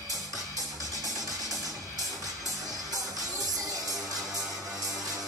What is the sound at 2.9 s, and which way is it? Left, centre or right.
Music, right.